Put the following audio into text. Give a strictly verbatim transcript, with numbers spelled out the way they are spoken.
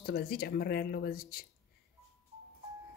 በዚህ ጨምሬያለሁ በዚች።